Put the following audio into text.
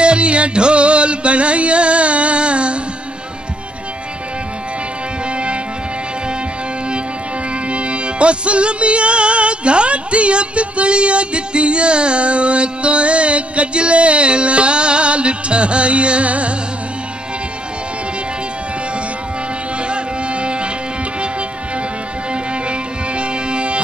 तेरियां ढोल बनाइयां। उस लम्मियां घाटियां पिपलियां दित्तियां, तोए कजले लाल ठाइयां।